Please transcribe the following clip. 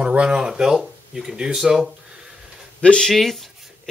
Want to run it on a belt, you can do so. This sheath